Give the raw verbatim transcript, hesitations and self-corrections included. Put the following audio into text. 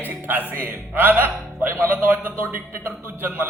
ठासेल. हा ना भाई, मला तर वाटतं तो डिक्टेटर तूच जन्माला.